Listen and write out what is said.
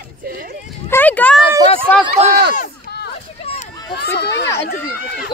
Hey guys! Pass, pass, pass! We're doing our interview.